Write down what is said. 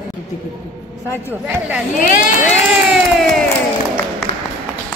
50-50. સાચું. Well done.